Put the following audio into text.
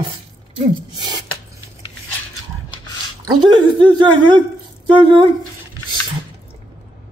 شايفين؟ شايفين؟